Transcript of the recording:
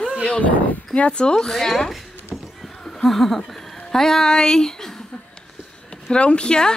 Heel leuk. Ja, toch? Ja. Hi, hi. Roompje.